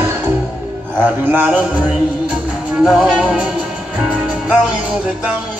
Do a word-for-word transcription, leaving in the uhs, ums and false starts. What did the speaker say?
I do not agree, no. The music, the music.